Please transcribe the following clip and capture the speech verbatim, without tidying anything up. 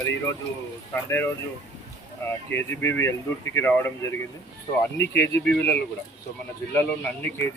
మరి ఈరోజు సండే రోజు కేజీబీవి ఎల్దుర్తికి రావడం జరిగింది. సో అన్ని కేజీబీవీలలో కూడా, సో మన జిల్లాలో ఉన్న అన్ని కేజీ.